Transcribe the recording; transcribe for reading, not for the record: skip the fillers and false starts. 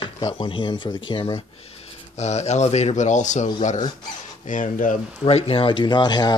Got one hand for the camera. Elevator, but also rudder. And right now I do not have